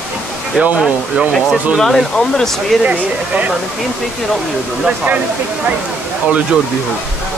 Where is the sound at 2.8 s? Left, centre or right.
Right.